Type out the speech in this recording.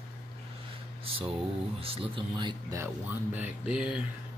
So it's looking like that one back there.